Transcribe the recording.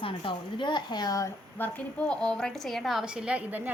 ആണ് കേട്ടോ. ഇതിൽ വർക്കിനിപ്പോൾ ഓവറായിട്ട് ചെയ്യേണ്ട ആവശ്യമില്ല, ഇതന്നെ.